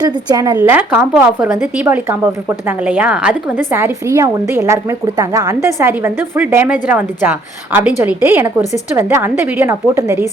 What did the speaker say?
சேனலில் combo offer வந்து Deepavali combo offer போட்டிருந்தாங்க இல்லையா, அதுக்கு வந்து saree ஃப்ரீயாக வந்து எல்லாருக்குமே கொடுத்தாங்க. அந்த saree வந்து ஃபுல் டேமேஜாக வந்துச்சா அப்படின்னு சொல்லிட்டு எனக்கு ஒரு சிஸ்டர் வந்து அந்த வீடியோ நான் போட்டிருந்தேன்.